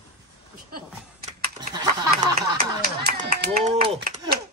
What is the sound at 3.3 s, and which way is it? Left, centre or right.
Speech, right.